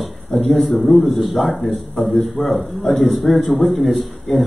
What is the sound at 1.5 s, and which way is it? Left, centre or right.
Speech, left.